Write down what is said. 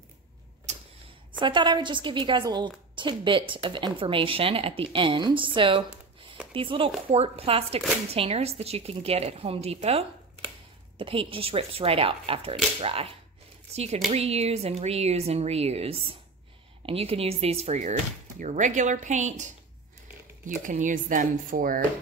So I thought I would just give you guys a little tidbit of information at the end. So these little quart plastic containers that you can get at Home Depot, the paint just rips right out after it's dry. So you can reuse and reuse and reuse. And you can use these for your regular paint. You can use them for